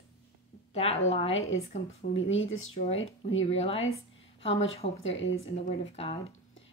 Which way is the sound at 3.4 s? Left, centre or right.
Left.